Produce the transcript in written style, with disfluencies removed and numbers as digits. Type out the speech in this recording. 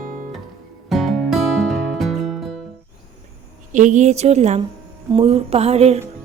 এগিয়ে চললাম ময়ূর পাহাড়ের।